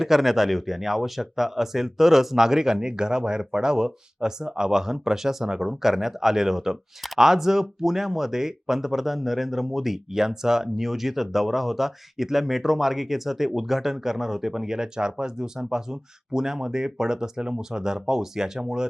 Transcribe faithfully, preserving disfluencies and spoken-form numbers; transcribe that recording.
करण्यात आली होती आणि आवश्यकता असेल तरच नागरिकांनी घराबाहेर पडावं असं आवाहन प्रशासनाकडून करण्यात आलेलं होतं. आज पुण्यामध्ये पंतप्रधान नरेंद्र मोदी यांचा नियोजित दौरा होता. इथल्या मेट्रो मार्गिकेचं ते उद्घाटन करणार होते, पण गेल्या चार पाच दिवसांपासून पुण्यामध्ये पडत असलेला मुसळधार पाऊस याच्यामुळं.